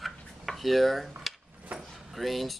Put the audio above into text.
Here, green.